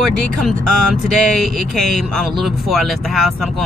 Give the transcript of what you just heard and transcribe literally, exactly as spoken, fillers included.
It did come um, today. It came um, a little before I left the house. I'm going.